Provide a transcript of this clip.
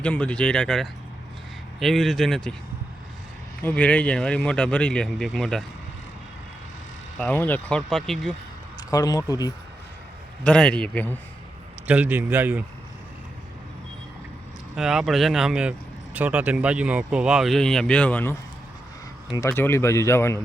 કેમ બધી ચૈરા કરે એવી રીતે નથી, ઊભી રહી જાય ને વળી મોઢા ભરી લે બે મોઢા. આ શું છે, ખડ પાકી ગયું, ખડ મોટું રહ્યું, ધરાઈ રહીએ ભેહું જલ્દી ગાયું. હવે આપણે છે ને અમે છોટાતીની બાજુમાં કોઈ વાવ છે, અહીંયા બેહવાનું અને પછી ઓલી બાજુ જવાનું.